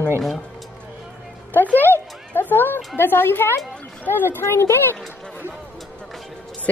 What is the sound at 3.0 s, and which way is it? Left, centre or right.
Speech, left.